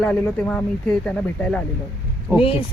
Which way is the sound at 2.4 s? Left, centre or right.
Left.